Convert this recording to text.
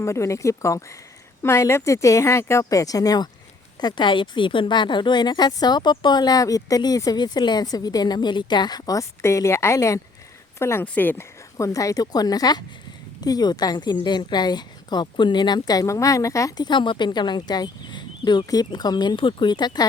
มาดูในคลิปของ My Love JJ 598 Channel ทักทาย FC เพื่อนบ้านเราด้วยนะคะสปปลาวอิตาลี สวิตเซอร์แลนด์ สวีเดน อเมริกา ออสเตรเลีย ไอร์แลนด์ ฝรั่งเศส คนไทยทุกคนนะคะ ที่อยู่ต่างถิ่นแดนไกล ขอบคุณในน้ำใจมาก ๆ นะคะ ที่เข้ามาเป็นกำลังใจ ดูคลิป คอมเมนต์พูดคุยทักทาย